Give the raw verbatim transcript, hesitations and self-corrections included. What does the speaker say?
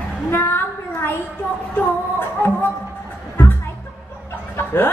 น้ำไหลจกจก น้ำไหลจกจกจก